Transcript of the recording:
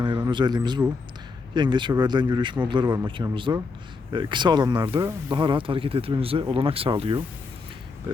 Ayıran özelliğimiz bu. Yengeç ve belden yürüyüş modları var makinamızda. Kısa alanlarda daha rahat hareket etmenize olanak sağlıyor.